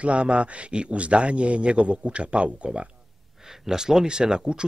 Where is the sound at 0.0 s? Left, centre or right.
Right.